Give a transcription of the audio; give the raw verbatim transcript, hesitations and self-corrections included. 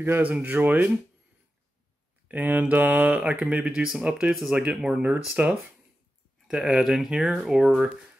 You guys enjoyed, and uh, I can maybe do some updates as I get more nerd stuff to add in here, or